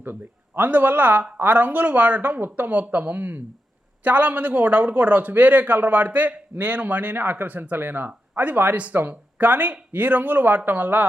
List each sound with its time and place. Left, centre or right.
0.0 s a man's voice: right